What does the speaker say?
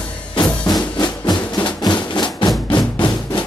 (no speech)